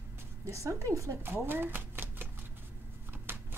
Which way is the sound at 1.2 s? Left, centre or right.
Right.